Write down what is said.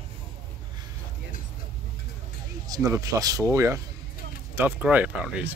It's another +4, yeah. Dove grey apparently is.